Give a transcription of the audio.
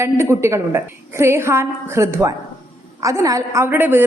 രണ്ട് കുട്ടികളുണ്ട്, ഹ്രേഹാൻ, ഹൃദ്വാൻ. അതിനാൽ അവരുടെ.